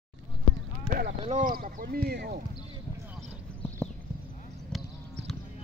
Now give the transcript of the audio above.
Vea la pelota, pues mijo.